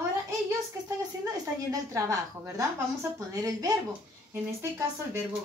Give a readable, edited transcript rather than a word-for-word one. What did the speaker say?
Ahora, ellos, ¿qué están haciendo? Están yendo al trabajo, ¿verdad? Vamos a poner el verbo. En este caso, el verbo